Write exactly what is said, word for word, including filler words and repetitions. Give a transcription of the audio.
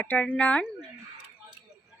Butter naan.